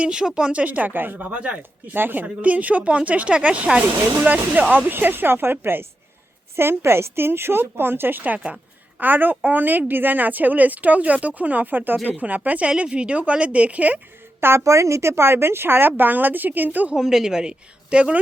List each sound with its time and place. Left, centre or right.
0.0 s a woman's voice: centre; by 1.3 s right
1.3 s a woman's voice: right
4.9 s speech: right
8.2 s a woman's voice: right
14.6 s speech: right
16.9 s a woman's voice: centre